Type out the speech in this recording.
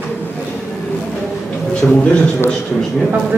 Trzeba uderzyć, czy już nie?